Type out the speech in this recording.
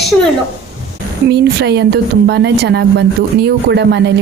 ಮೀನು ಫ್ರೈ ಅಂತೂ ತುಂಬಾ ಚೆನ್ನಾಗಿ ಬಂತು. ನೀವು ಕೂಡ ಮನೇಲಿ.